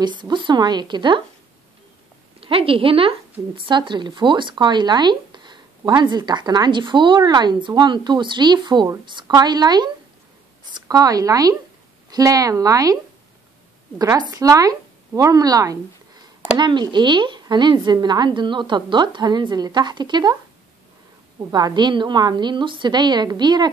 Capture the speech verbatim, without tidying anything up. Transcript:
بصوا معايا كده، هاجي هنا من السطر اللي فوق sky line وهنزل تحت. أنا عندي four lines، واحد اتنين تلاتة أربعة، sky line، sky line، plain line، grass line، warm line. هنعمل إيه؟ هننزل من عند النقطة ال dot، هننزل لتحت كده، وبعدين نقوم عاملين نص دايرة كبيرة.